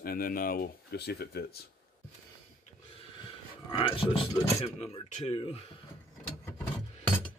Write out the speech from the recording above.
And then we'll go see if it fits. All right, so this is attempt number 2.